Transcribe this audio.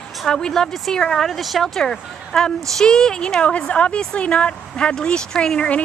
We'd love to see her out of the shelter. She, you know, has obviously not had leash training or anything.